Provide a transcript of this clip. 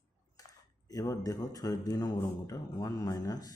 এবার দেখো, ছয়ের 2 নম্বর অঙ্কটা, ওয়ান মাইনাস।